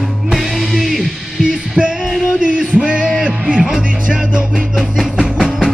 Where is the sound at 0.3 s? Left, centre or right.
Centre.